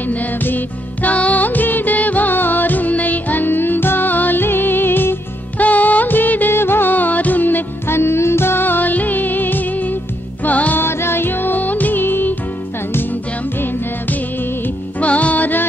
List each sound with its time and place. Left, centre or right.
0.0 s music: left
5.6 s music of bollywood: left
10.4 s music: left
10.8 s music: left